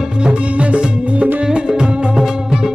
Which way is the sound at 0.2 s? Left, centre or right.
Right.